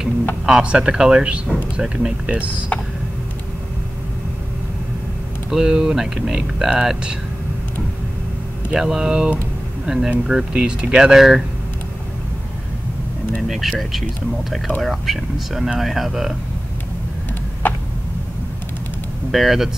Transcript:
Can offset the colors, so I could make this blue and I could make that yellow, and then group these together, and then make sure I choose the multicolor option. So now I have a bear that's